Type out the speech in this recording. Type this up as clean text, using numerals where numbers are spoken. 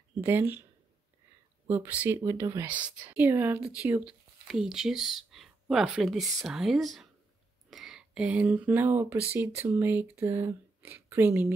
Then we'll proceed with the rest. Here are the cubed peaches, roughly this size. And now I'll proceed to make the creamy.